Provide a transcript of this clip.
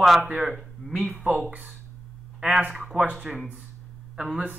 Out there, meet folks, ask questions, and listen.